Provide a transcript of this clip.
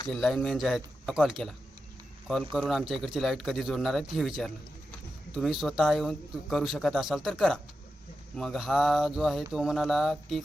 जे लाईनमॅन जे आहेत, कॉल केला. कॉल करून आमच्या इकडची लाईट कधी जोडणार आहेत हे विचारलं. तुम्ही स्वतः येऊन करू शकत असाल तर करा. मग हा जो आहे तो म्हणाला की.